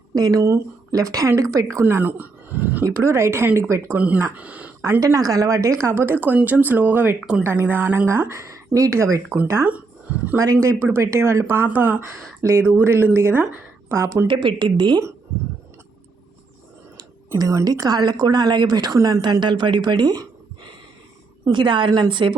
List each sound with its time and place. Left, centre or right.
0.1 s a woman's voice: right
1.8 s a sound: right
2.8 s speech: right
3.9 s speech: centre
4.8 s speech: right
5.8 s speech: right
12.4 s speech: right
14.3 s speech: right
17.3 s a woman's voice: right
18.9 s speech: right
19.4 s speech: right
21.4 s a woman's voice: right